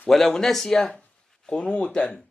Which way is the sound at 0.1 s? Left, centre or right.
Centre.